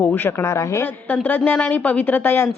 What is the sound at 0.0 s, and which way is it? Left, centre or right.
Speech, left.